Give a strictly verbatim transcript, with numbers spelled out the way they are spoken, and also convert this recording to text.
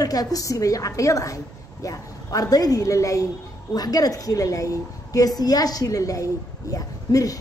Ku siibaya caqiyada ahayd ya ardaydii la laayey, waxgaradkii la laayey, geesiyaashii la laayey, ya mirir.